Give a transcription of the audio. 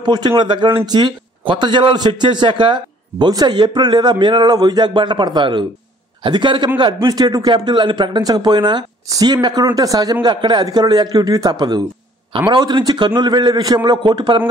పోస్టింగ్ల దగ్గర నుంచి కొత్త జిల్లాలు సెట్ చేశాక బహుశా ఏప్రిల్ లేదా మే నెలలో వైజాగ్ బాట పడతారు. అధికారికంగా అడ్మినిస్ట్రేటివ్ క్యాపిటల్ అని ప్రకటించకపోయినా సీఎం ఎక్కడుంటే సహజంగా అక్కడే అధికారుల యాక్టివిటీ తప్పదు. అమరావతి నుంచి కర్నూలు వెళ్లే విషయంలో కోర్టు పరంగా